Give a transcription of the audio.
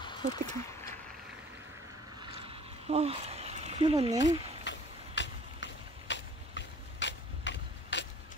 어떡해. 아, 큰일 났네.